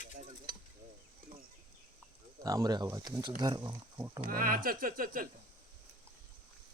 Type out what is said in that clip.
थांब रे बाबा, तुमचं धर फोटो. चल चल चल चल.